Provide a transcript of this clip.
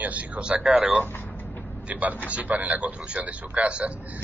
Hijos a cargo, que participan en la construcción de sus casas.